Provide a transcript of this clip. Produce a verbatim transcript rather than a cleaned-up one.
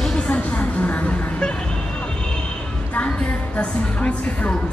Ladies and Gentlemen, danke, dass Sie mit uns geflogen.